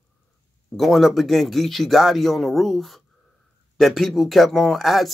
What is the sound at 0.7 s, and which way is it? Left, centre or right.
A man's voice, centre.